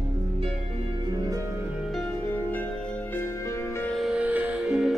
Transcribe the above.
(no speech)